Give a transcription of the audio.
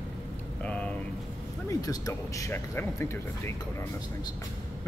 Let me just double check, because I don't think there's a date code on this thing.